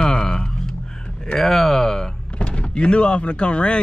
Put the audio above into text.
Yeah. You knew I was gonna come ram.